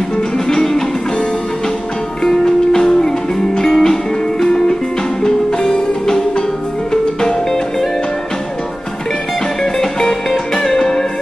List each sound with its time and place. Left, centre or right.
0.5 s music: centre
2.2 s music: centre
9.6 s music: left